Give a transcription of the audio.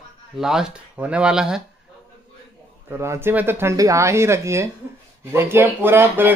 Last होने वाला है। तो रांची में तो ठंडी आ ही रखी है। देखिए पूरा।